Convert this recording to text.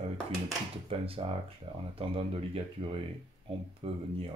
Avec une petite pince à hackle, en attendant de ligaturer, on peut venir